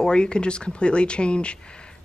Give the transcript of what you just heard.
Or you can just completely change